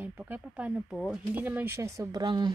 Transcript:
Ayan po, kahit paano po, hindi naman siya sobrang